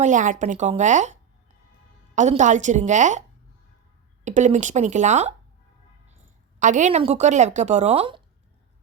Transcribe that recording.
Add பண்ணிக்கோங்க. அதுவும் தாளிச்சிருங்க. இப்போ மிக்ஸ் பண்ணிக்கலாம். அகைன் நம்ம குக்கரில் வைக்க போகிறோம்.